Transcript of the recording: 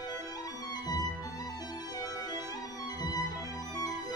(no speech)